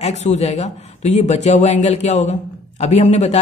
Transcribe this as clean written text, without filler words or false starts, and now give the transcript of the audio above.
X हो जाएगा। तो ये बचा हुआ एंगल क्या होगा, अभी हमने बताया।